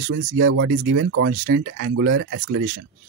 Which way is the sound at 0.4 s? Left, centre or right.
Right.